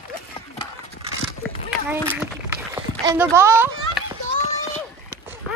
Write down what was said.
And the ball.